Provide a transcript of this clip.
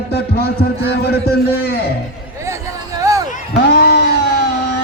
Transfer చేయబడుతుంది.